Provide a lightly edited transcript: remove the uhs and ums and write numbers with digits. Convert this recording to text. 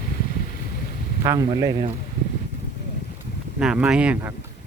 พังหมดเลยพี่น้อง น้ำมาแห้งครับ